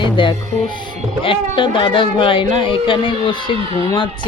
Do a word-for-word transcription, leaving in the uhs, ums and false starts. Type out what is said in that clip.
দেখো একটা দাদা ভাই না এখানে বসে ঘুমাচ্ছে।